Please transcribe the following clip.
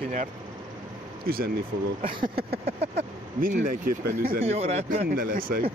Ki nyert. Üzenni fogok. Mindenképpen üzenni fogok, benne leszek.